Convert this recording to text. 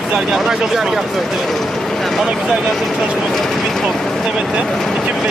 Güzergahta Ana güzergahta. Evet. Ana güzergahta çalışmamız 2000 ton TMT, 2500.